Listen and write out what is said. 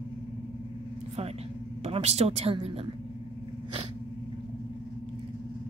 Fine. But I'm still telling them.